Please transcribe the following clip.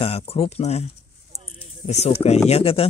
Крупная, высокая ягода.